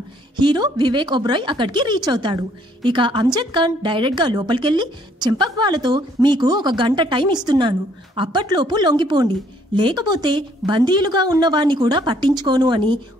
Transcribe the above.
Hero Vivek Oberoi అక్కడికి reach అవుతాడు. ఇక అమ్జద్ ఖాన్ డైరెక్ట్ గా లోపలికెళ్ళి చంపక్ వాళ్ళతో మీకు ఒక గంట టైం ఇస్తున్నాను, అప్పట్లోపు లొంగిపోండి, లేకపోతే బందీలుగా ఉన్న వాణ్ణి కూడా పట్టించుకోను అని.